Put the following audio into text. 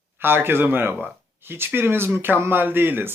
Herkese merhaba. Hiçbirimiz mükemmel değiliz.